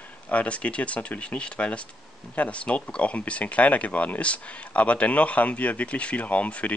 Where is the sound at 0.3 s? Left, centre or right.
Left.